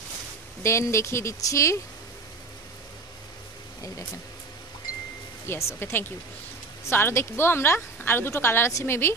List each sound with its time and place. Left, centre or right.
0.6 s speech: left
5.5 s speech: left